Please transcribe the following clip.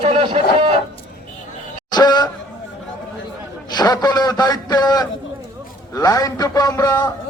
চলে এসেছে। সকলের দায়িত্বে লাইনটুকু আমরা।